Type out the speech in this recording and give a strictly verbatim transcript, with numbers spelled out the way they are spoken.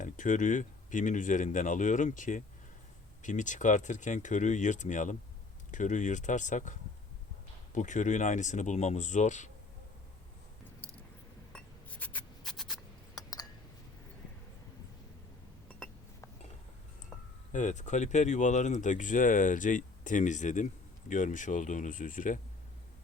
Yani körüğü pimin üzerinden alıyorum ki pimi çıkartırken körüğü yırtmayalım. Körüğü yırtarsak bu körüğün aynısını bulmamız zor. Evet, kaliper yuvalarını da güzelce temizledim. Görmüş olduğunuz üzere.